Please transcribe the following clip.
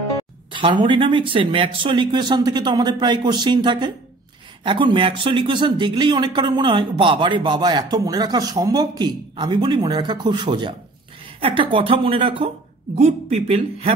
থার্মোডিনামিক্সের Maxwell equation থেকে তো আমাদের প্রায় কোশ্চেন থাকে। এখন ম্যাক্সওয়েল ইকুয়েশন দেখলেই অনেক কারণ মনে হয় বাবারে বাবা, এত মনে রাখা সম্ভব কি? আমি বলি মনে রাখা খুব সোজা। একটা কথা মনে রাখো, good people have